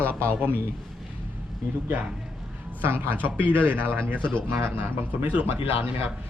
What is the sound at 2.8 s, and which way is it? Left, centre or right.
Speech, right.